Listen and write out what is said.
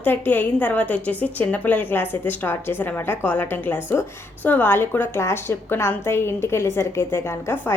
4:30 అయిన తర్వాత వచ్చేసి చిన్నపిల్లల క్లాస్ అయితే స్టార్ట్ చేశారనమాట, కోలాటం క్లాసు. సో వాళ్ళకి కూడా క్లాస్ చెప్పుకొని అంతా ఇంటికి వెళ్ళేసరికి అయితే కనుక 5.